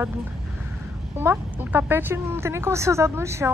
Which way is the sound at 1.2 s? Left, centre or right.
Centre.